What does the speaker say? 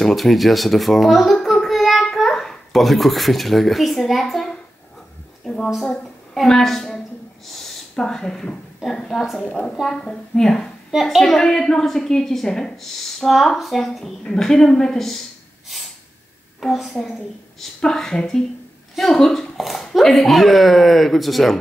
En wat vindt Jesse ervan? Pannenkoeken lekker. Pannenkoeken vind je lekker? Pizzaretten. Dat was het. Maar spaghetti. Dat vind ik ook lekker. Ja. Kan je het nog eens een keertje zeggen? Spaghetti. We beginnen met de s. Spaghetti. Spaghetti. Heel goed. Yeah, goed zo Sam.